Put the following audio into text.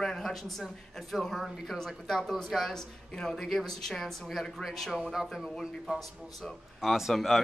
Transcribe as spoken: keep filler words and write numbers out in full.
Brandon Hutchinson and Phil Hearn, because like without those guys, you know, they gave us a chance and we had a great show, and without them it wouldn't be possible. So awesome. Uh,